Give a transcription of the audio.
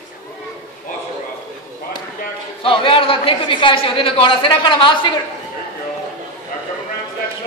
そう、上原さん、手首返して腕抜く。ほら、背中から回してくる。